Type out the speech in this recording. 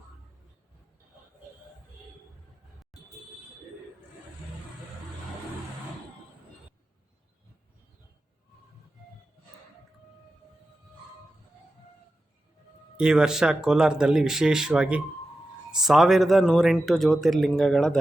ಈ ವರ್ಷ ಕೋಲಾರದಲ್ಲಿ ವಿಶೇಷವಾಗಿ 1108 ಜ್ಯೋತಿರ್ಲಿಂಗಗಳ.